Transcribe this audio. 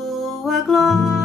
Sua glória.